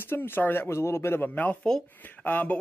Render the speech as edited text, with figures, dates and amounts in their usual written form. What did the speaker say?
Sorry, that was a little bit of a mouthful. But